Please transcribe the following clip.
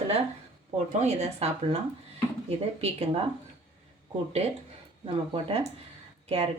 போட்டும் இதை சாப்பிட்லாம். இதை பீக்கங்காய் கூட்டு, நம்ம போட்ட கேரட்.